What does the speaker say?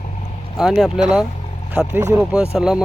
आणि आपल्याला खात्रीची रोपं सल्ला.